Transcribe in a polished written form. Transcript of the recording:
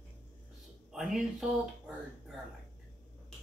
Onion salt or garlic?